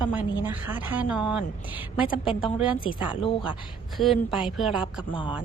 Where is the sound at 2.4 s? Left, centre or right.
Centre.